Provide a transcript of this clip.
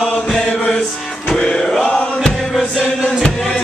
Neighbors, we're all neighbors in the